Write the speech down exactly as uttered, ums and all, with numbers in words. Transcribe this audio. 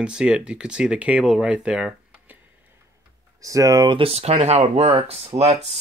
Can see it. You could see the cable right there. So this is kind of how it works. Let's